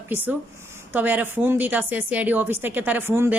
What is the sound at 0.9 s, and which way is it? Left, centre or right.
A woman's voice, centre.